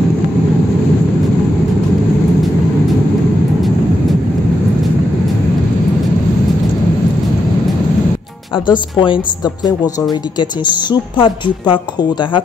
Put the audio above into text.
At this point, the plane was already getting super duper cold. I had